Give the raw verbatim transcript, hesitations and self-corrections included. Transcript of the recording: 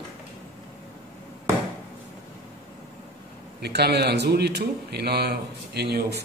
Ni kamera nzuri tu inayo yenye.